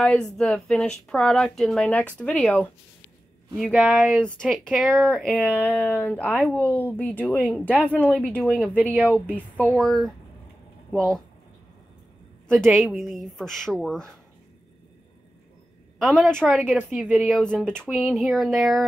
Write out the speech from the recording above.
Guys the finished product in my next video. You guys take care, and I will be definitely be doing a video before, well, the day we leave for sure. I'm going to try to get a few videos in between here and there.